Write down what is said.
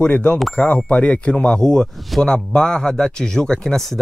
Escuridão do carro, parei aqui numa rua, tô na Barra da Tijuca, aqui na cidade.